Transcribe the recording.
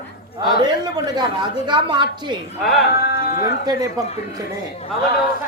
పదేళ్ళు పండుగ రాజుగా మార్చి వెంటనే పంపించనే.